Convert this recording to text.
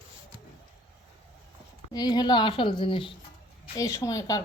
এই হলো আসল জিনিস। এই সময়কার।